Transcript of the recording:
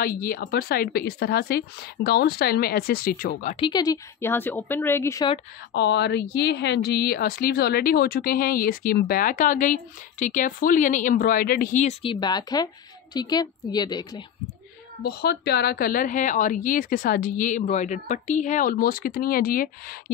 ये upper side पे इस तरह से गाउन स्टाइल में ऐसे स्टिच होगा, ठीक है जी। यहाँ से ओपन रहेगी शर्ट। और ये हैं जी स्लीव्स ऑलरेडी हो चुके हैं। ये इसकी बैक आ गई, ठीक है, फुल यानी एम्ब्रॉयडर्ड ही इसकी बैक है, ठीक है। ये देख लें, बहुत प्यारा कलर है। और ये इसके साथ जी ये एम्ब्रॉयडर्ड पट्टी है। ऑलमोस्ट कितनी है जी ये?